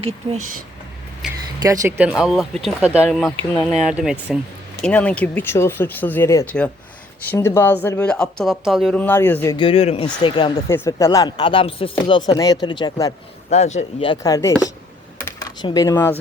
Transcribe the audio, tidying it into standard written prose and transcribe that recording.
Gitmiş. Gerçekten Allah bütün kader mahkumlarına yardım etsin. İnanın ki birçoğu suçsuz yere yatıyor. Şimdi bazıları böyle aptal aptal yorumlar yazıyor. Görüyorum Instagram'da, Facebook'ta. Lan adam suçsuz olsa ne yatıracaklar? Lan ya kardeş. Şimdi benim ağzım.